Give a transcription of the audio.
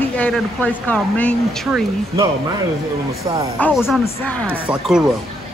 He ate at a place called Ming Tree. No, mine is on the side. Oh, it's on the side. It's Sakura.